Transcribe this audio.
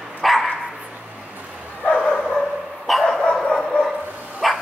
(no speech)